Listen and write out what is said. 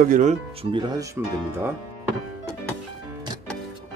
여기를 준비를 해주시면 됩니다.